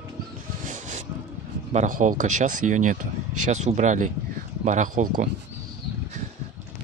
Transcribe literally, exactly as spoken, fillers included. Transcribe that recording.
Барахолка. Сейчас ее нету. Сейчас убрали барахолку.